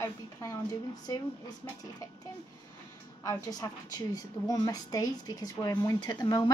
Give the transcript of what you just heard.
I'll be planning on doing soon is metal detecting. I'll just have to choose the warmest days because we're in winter at the moment.